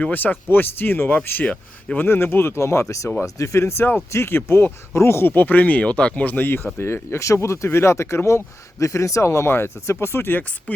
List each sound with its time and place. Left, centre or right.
0.0 s speech: left
10.7 s speech: centre